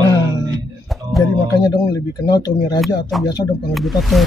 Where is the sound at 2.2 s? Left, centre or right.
Centre.